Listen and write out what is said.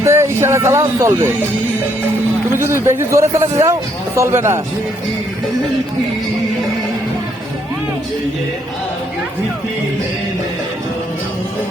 ইশারা চালাও, চলবে। তুমি যদি বেশি জোরে চালাতে যাও, চলবে না।